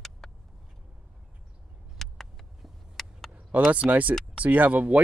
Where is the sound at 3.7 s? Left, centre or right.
Right.